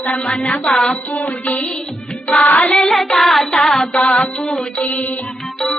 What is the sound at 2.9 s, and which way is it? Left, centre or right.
Child singing, centre.